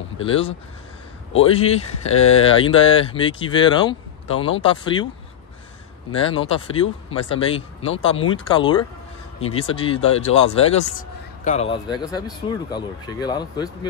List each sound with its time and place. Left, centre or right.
0.2 s speech: centre
6.1 s speech: centre